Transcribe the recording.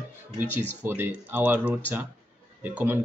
which is for our router, the common